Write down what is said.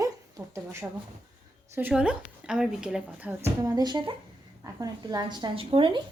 পড়তে বসাবো। সো চলো, আবার বিকেলে কথা হচ্ছে তোমাদের সাথে। এখন একটু লাঞ্চ টাঞ্চ করে নিই।